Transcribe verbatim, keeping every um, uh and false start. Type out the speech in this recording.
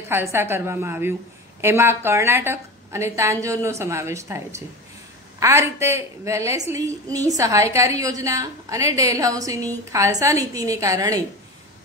ખાલસા કરવામાં આવ્યું. એમાં કર્ણાટક અને તાંજોરનો સમાવેશ થાય છે. આ રીતે વેલેસ્લીની સહાયકારી યોજના અને ડેલહાઉસીની ખાલસા નીતિને કારણે.